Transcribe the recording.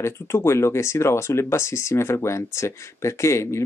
Tutto quello che si trova sulle bassissime frequenze, perché il